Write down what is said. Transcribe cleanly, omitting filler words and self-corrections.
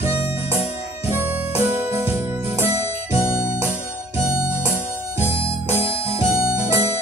(no speech)